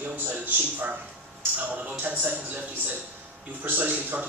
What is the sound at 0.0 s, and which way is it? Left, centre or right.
A man's voice, right.